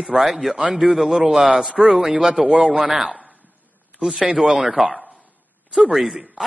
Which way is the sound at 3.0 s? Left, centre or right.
Right.